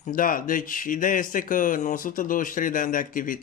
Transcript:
Da, deci ideea este că în 123 de ani de activitate,